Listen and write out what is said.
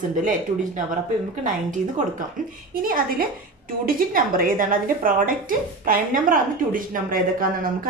ഉണ്ട് അല്ലേ, 2 digit number. അപ്പോൾ നമുക്ക് 90 കൊടുക്കാം. ഇനി അതിൽ 2 ഡിജിറ്റ് നമ്പർ ഏതാണ്, അതിന്റെ product prime number ആണ് 2 ഡിജിറ്റ് നമ്പർ ഏതൊക്കെയാണെന്നാണ് നമുക്ക്.